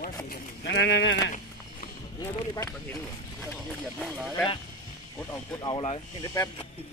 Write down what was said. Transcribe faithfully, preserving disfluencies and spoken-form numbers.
นั่นนั่นนั่นนั่น เนี่ยตัวนี้ไป เห็น เหยียดแม่งหลาย แป๊บ กดเอากดเอาอะไร เห็นได้แป๊บ